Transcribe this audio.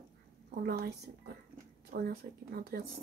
올라가 있을걸. 저 녀석이 너도였어.